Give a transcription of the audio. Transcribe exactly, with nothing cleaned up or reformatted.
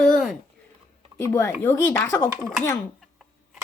이 뭐야, 여기 나사가 없고 그냥.